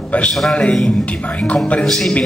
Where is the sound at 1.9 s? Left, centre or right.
Centre.